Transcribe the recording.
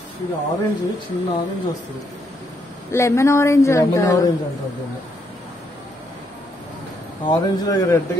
ఇది ఆరెంజ్, చిన్న ఆరెంజ్ వస్తుంది. Lemon orange. Lemon orange అంటారు దీన్ని. ఆరెంజ్ లో రెడ్.